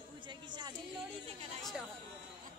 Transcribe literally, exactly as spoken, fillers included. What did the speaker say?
पूजा की शादी मेरी से कराई।